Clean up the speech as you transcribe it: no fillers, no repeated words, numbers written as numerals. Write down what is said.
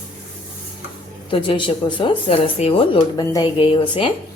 તો જોઈ શકો છો, સરસ એવો લોટ બંધાઈ ગયો છે.